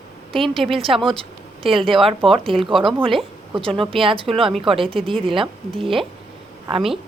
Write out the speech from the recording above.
3 table চামচ তেল দেওয়ার পর তেল গরম হলে কুচনো পেঁয়াজগুলো আমি কড়াইতে দিয়ে দিলাম। দিয়ে আমি